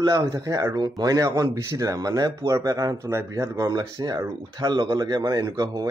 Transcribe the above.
হৈ থাকে। আৰু মই এনে অকণমান বেছি দিনা মানে পুৱাৰ পৰা কাৰেণ্টটো নাই, বিৰাট গৰম লাগছে। আৰু উঠাৰ লগে লগে মানে এনেকুৱা হয়।